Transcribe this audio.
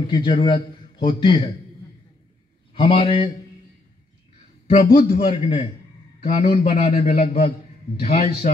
की जरूरत होती है। हमारे प्रबुद्ध वर्ग ने कानून बनाने में लगभग 2.5 साल।